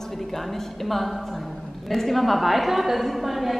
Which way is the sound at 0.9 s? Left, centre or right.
Centre.